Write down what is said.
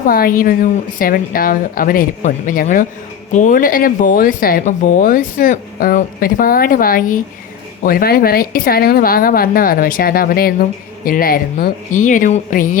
വാങ്ങിയൊരു 7 അവിടെ ഇരിപ്പുണ്ട്. അപ്പം ഞങ്ങൾ കൂടുതലും ബോൾസായിരുന്നു. അപ്പം ബോൾസ് ഒരുപാട് വാങ്ങി, ഒരുപാട് വെറൈറ്റി സാധനങ്ങൾ വാങ്ങാൻ വന്നതാണ്. പക്ഷേ അത് അവിടെയൊന്നും ഇല്ലായിരുന്നു. ഈ ഒരു ട്രീ.